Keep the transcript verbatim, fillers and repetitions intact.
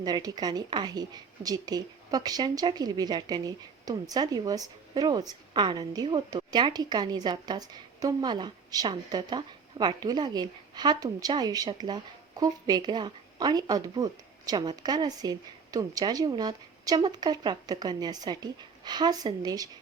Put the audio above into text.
सुंदर ठिकाणी आहे जिथे पक्ष्यांच्या किलबिलाटाने तुमचा दिवस रोज आनंदी होतो. त्या ठिकाणी जाताच तुम्हाला शांतता वाटू लागेल. हा तुमच्या आयुष्यातला खूप वेगळा आणि अद्भुत चमत्कार असेल. तुमच्या जीवनात चमत्कार प्राप्त करण्यासाठी हा संदेश.